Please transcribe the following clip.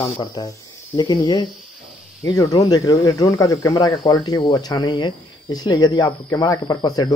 काम करता है। लेकिन ये जो ड्रोन देख रहे हो, इस ड्रोन का जो कैमरा का क्वालिटी है वो अच्छा नहीं है, इसलिए यदि आप कैमरा के पर्पज़ से।